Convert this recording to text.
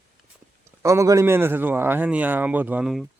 આમાં ઘણી મહેનત હતું. આ હે ને આ બાંધવાનું.